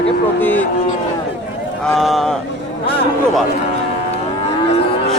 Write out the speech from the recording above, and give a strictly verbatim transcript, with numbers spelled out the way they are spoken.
প্রতি আহ, শুক্রবার।